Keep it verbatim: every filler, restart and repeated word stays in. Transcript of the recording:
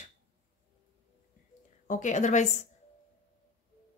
Okay, otherwise.